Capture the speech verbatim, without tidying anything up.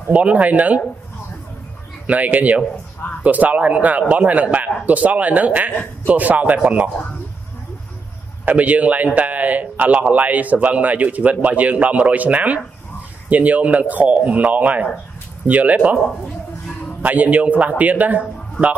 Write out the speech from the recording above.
បុណ្យហើយនឹងណៃគេញោមកុសលហើយបុណ្យហើយនឹងបាបកុសលហើយនឹងអកុសលតែប៉ុណ្ណោះ។ ហើយបើយើងឡើងតែអឡោះអាល័យសវឹងនៅអាយុជីវិតរបស់យើងដល់មួយរយឆ្នាំ ញាតិញោមនឹងខកបំណងហើយ យល់ទេបង? ហើយញាតិញោមខ្លះទៀតណាដល់